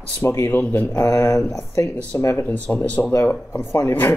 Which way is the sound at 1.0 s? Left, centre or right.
Left.